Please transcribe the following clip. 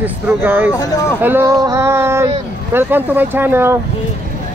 Is true, guys. Hello, hi. Welcome to my channel.